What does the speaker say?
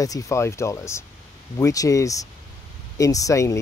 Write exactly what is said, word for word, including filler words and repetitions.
thirty-five dollars, which is insanely.